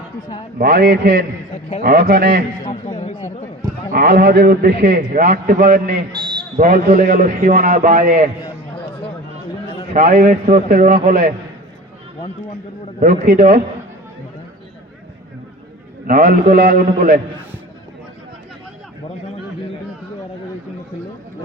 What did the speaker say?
বাড়িয়েছেন ওখানে আলহাজের উদ্দেশ্যে, রাখতে পারেননি, বল চলে গেল সীমানার বাইরে। শাড়ি স্পোর্টসের অনুকূলে, দুঃখিত, নলগোলার অনুকূলে। বরঞ্চ আমাকে।